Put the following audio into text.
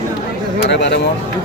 12.5 মন।